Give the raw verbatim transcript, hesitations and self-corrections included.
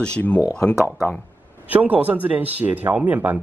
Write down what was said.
心魔，很搞刚。胸口甚至连血条面板。